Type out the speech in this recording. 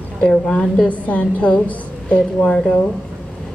Aranda Santos Eduardo.